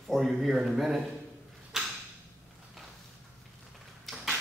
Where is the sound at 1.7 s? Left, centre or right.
Centre.